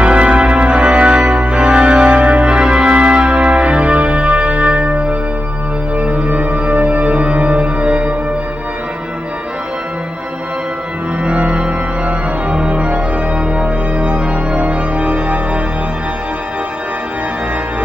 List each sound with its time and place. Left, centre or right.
0.0 s organ: right
5.9 s music: right
11.2 s music: right
13.6 s organ: right